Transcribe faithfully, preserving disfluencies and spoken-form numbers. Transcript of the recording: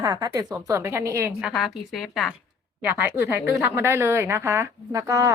ค่ะค่าติดสวมเสริมไปแค่นี้เองนะคะพีเซฟจ้ะอยากหายอืดหายตื้อทักมาได้เลยนะคะ แล้วก็